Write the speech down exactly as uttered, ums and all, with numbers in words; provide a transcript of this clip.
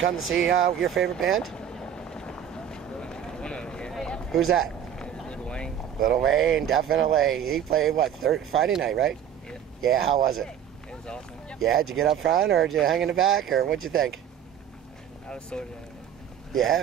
Come to see uh, your favorite band? One of them, yeah. Who's that? Lil Wayne. Lil Wayne, definitely. He played, what, third, Friday night, right? Yeah. Yeah, how was it? It was awesome. Yeah, did you get up front or did you hang in the back or what'd you think? I was sort of... Yeah.